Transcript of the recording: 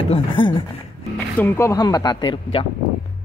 तुमको अब हम बताते, रुक जाओ।